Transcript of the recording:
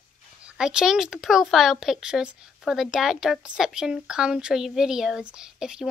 I changed the profile pictures for the Dad Dark Deception commentary videos if you